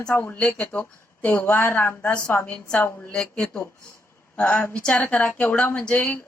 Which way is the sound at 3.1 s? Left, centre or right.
Centre.